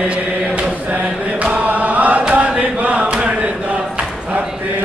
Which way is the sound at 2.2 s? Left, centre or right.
Right.